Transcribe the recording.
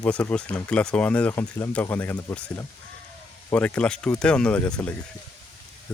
বছর পড়ছিলাম, ক্লাস ওয়ানে যখন ছিলাম তখন এখানে পড়ছিলাম, পরে ক্লাস টুতে অন্য জায়গায় চলে গেছি।